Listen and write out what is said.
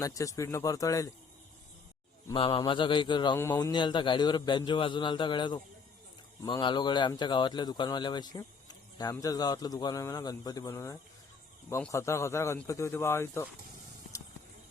50च्या स्पीडनं परतळायले. मामाचा काही रंग मावून नाही आलता, गाडीवर बँजो वाजून आलता गड्या तो. मग आलो गड्या आमच्या गावातल्या दुकानवाल्यापाशी. हे आमच्याच गावातलं दुकान आहे म्हणा, गणपती बनवणार. मग खतरा खतरा गणपती होते बा इथं.